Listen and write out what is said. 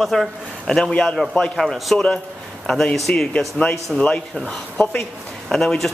With her, and then we added our bicarbonate soda, and then you see it gets nice and light and puffy, and then we just